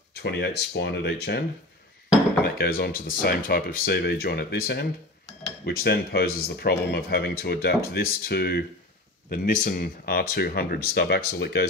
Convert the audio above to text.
28 spline at each end, and that goes on to the same type of CV joint at this end, which then poses the problem of having to adapt this to the Nissan R200 stub axle that goes